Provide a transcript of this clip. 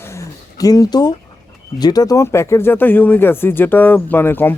কিন্তু যেটা তোমার প্যাকেটজাত হিউমিক অ্যাসিড, যেটা মানে।